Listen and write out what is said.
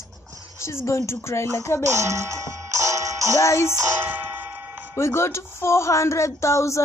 She's going to cry like a baby. Guys, we got 400,000.